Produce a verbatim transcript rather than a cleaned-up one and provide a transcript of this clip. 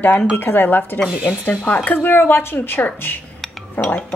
Done because I left it in the Instant Pot because we were watching church for like the